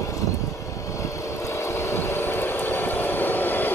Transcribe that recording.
(no speech)